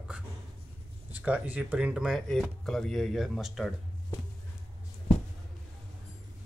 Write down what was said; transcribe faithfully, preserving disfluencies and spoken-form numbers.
इसका इसी प्रिंट में एक कलर ये ये मस्टर्ड।